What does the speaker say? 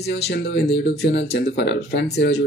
Chandu in the YouTube channel Chandu for all. Friends, ఈరోజు.